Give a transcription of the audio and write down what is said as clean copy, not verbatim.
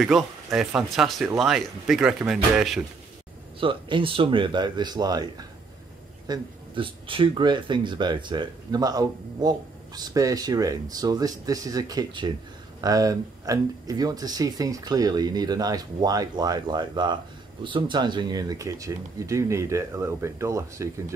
We go, a fantastic light, big recommendation. So in summary about this light, I think there's two great things about it, no matter what space you're in. So this is a kitchen, and if you want to see things clearly, you need a nice white light like that. But sometimes when you're in the kitchen, you do need it a little bit duller, so you can